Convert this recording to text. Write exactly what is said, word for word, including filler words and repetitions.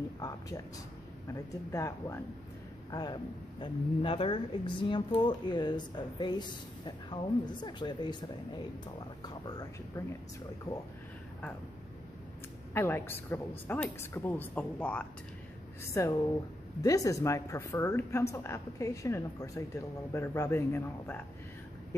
Object. And I did that one. Um, another example is a vase at home. This is actually a vase that I made. It's all out of copper. I should bring it. It's really cool. Um, I like scribbles. I like scribbles a lot. So this is my preferred pencil application, and of course I did a little bit of rubbing and all that.